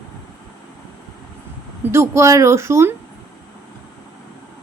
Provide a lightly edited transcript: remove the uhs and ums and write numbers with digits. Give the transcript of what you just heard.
দু কোয়া রসুন।